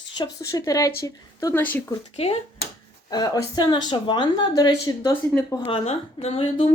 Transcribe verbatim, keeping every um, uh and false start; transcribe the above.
Щоб сушити речі. Тут наші куртки. Е, Ось це наша ванна, до речі, досить непогана, на мою думку.